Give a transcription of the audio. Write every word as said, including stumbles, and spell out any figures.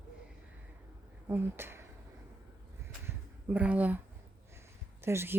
От. Брала теж.